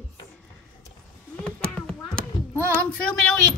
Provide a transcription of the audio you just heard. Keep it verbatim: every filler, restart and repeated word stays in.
Move away. Well, I'm filming all your